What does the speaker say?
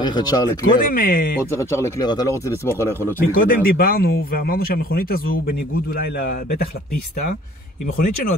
צריך את שרל לקלר, פה צריך את שרל לקלר, אתה לא רוצה לסמוך על היכולות שלי. מקודם דיברנו ואמרנו שהמכונית הזו, בניגוד אולי בטח לפיסטה, היא מכונית שנועדה.